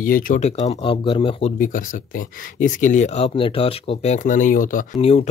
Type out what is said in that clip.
ये छोटे काम आप घर में खुद भी कर सकते हैं। इसके लिए आपने टॉर्च को फेंकना नहीं होता। न्यू।